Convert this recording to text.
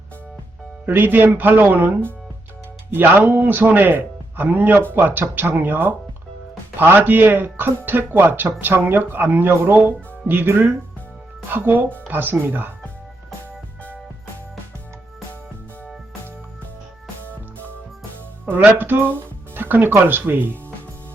Lead and follow는 양손의 압력과 접착력, body의 contact과 접착력, 압력으로 리드를 하고 받습니다. Left technical sway.